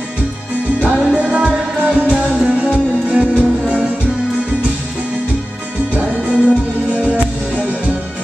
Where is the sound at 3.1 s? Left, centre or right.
Right.